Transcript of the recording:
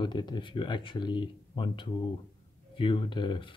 It if you actually want to view the